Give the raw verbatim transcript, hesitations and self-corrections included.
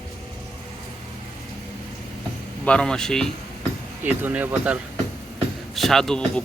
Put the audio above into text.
বারো মাসেই এই ধনিয়া পাতার স্বাদ উপভোগ।